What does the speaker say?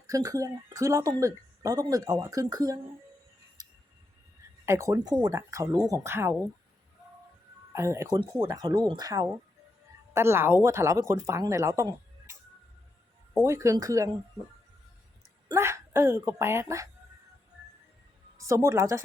เคืองๆ คือเราต้องนึกเอาอะ เคืองๆ ไอ้คนพูดอะเขารู้ของเขา เออ ไอ้คนพูดอะเขารู้ของเขา แต่เราอะ ถ้าเราเป็นคนฟังเนี่ย เราต้อง โอ๊ย เคืองๆ นะ เออ ก็แปลกนะ สมมุติเราจะ